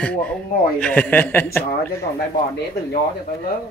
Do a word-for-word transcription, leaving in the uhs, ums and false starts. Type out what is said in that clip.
Mua ở ngoài rồi thì mình cũng sợ, chứ còn đây bò đẻ từ nhỏ cho tới lớn.